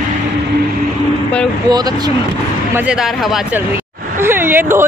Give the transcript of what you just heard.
पर बहुत अच्छी मज़ेदार हवा चल रही है। ये दो।